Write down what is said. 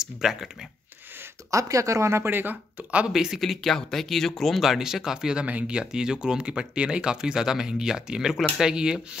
Bracket में। तो अब क्या करवाना पड़ेगा, तो अब बेसिकली क्या होता है कि ये जो क्रोम गार्निश है काफ़ी ज़्यादा महंगी आती है, जो क्रोम की पट्टी है ना ये काफ़ी ज़्यादा महंगी आती है। मेरे को लगता है कि ये